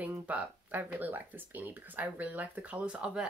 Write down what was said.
But I really like this beanie because I really like the colors of it.